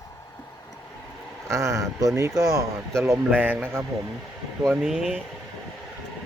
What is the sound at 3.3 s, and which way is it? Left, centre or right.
Speech, right.